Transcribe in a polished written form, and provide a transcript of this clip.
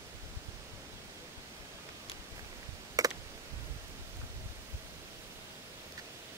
(no speech)